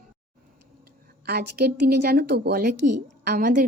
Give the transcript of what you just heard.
আজকের দিনে জানো তো বলে কি, আমাদের।